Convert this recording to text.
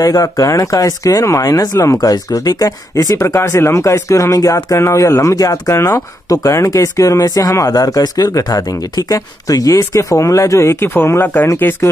जाएगा कर्ण का square minus लंब का स्क्वायर, ठीक है। इसी प्रकार से लंब का स्क्वायर हमें ज्ञात करना हो या लंब ज्ञात करना हो तो कर्ण के स्क्वायर में से हम आधार का स्क्वायर घटा देंगे, ठीक है। तो ये इसके फॉर्मूला जो एक ही फॉर्मूला कर्ण के स्क्वायर।